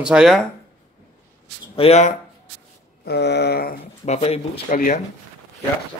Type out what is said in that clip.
Saya supaya Bapak Ibu sekalian, ya.